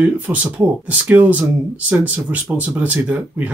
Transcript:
For support. The skills and sense of responsibility that we